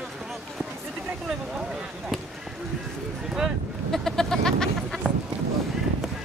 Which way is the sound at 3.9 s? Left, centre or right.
Centre.